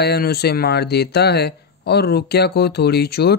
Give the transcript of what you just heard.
Lion उसे मार देता है और रुकिया को थोड़ी चोट।